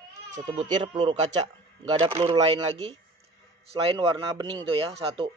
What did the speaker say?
Satu butir peluru kaca, nggak ada peluru lain lagi selain warna bening tuh ya, satu.